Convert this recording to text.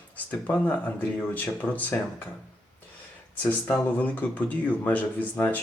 Степана Андрійовича Проценка. Це стало великою подією в межах відзначення.